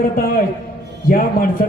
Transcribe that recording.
आहे या माणसाने.